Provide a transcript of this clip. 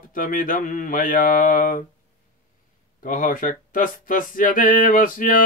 प्राप्तमिदं मया। कः शक्तस्तस्य देवस्य।